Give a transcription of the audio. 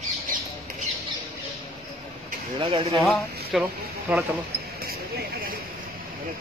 लेना गाड़ी। हाँ चलो थोड़ा चलो।